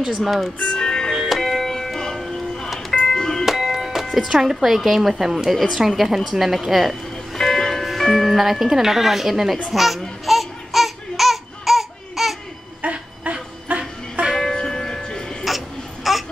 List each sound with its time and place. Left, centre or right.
0.1 s a woman's voice: centre
0.7 s music: centre
1.2 s music: centre
3.4 s doorbell: centre
4.3 s a woman's voice: centre
7.3 s music: centre
8.4 s a woman's voice: centre
9.7 s laughter: centre
12.8 s music: right
14.5 s music: centre
15.4 s a sound: centre